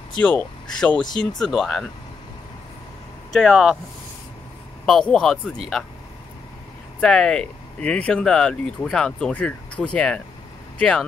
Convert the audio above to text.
就手心自暖。这要保护好自己啊，在人生的旅途上总是出现这样。